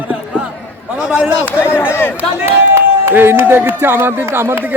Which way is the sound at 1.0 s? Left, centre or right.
Centre.